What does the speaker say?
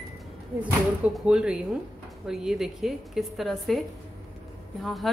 इस डोर को खोल रही हूँ और ये देखिए किस तरह से यहाँ हर